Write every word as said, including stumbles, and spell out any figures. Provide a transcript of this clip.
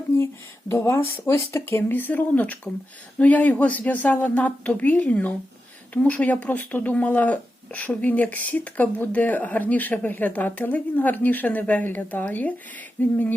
До вас ось таким візеруночком. Ну, я його зв'язала надто вільно, тому що я просто думала, що він як сітка буде гарніше виглядати, але він гарніше не виглядає. Він мені